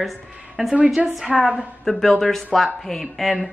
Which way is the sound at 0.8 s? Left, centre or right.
Centre.